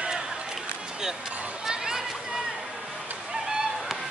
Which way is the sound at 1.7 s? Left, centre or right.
Centre.